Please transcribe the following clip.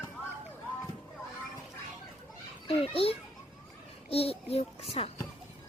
12264.